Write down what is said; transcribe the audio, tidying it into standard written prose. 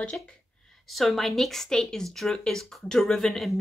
So my next state is driven.